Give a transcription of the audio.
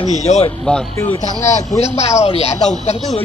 Nghỉ rồi. Vâng. Từ cuối tháng 3 rồi đẻ đầu tháng 4.